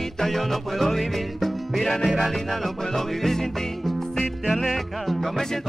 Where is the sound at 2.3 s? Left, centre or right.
Centre.